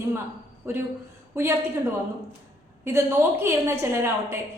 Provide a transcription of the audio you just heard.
Cinema ഒരു ഉയർത്തിക്കൊണ്ട് വന്നു. ഇത് നോക്കിയിരുന്ന ചിലരാവട്ടെ.